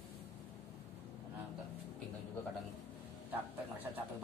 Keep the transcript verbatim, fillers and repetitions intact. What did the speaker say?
Karena pinggang juga kadang capek, ngerasa capek.